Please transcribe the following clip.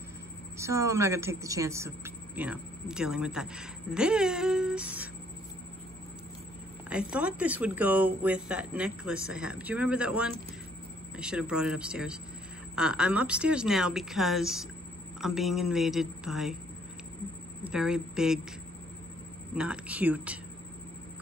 So I'm not going to take the chance of, you know, dealing with that. This, I thought this would go with that necklace I have. Do you remember that one? I should have brought it upstairs. I'm upstairs now because I'm being invaded by very big, not cute.